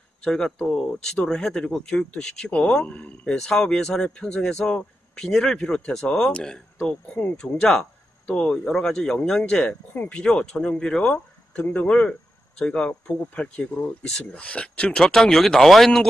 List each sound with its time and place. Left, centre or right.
0.2 s speech: centre
3.3 s speech: centre